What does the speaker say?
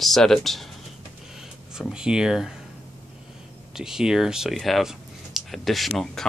Set it from here to here so you have additional.